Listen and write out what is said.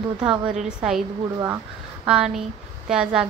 दुधावरील साईत बुडवा आणि त्या जागी.